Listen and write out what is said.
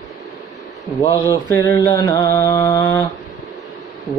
Waghfir lana.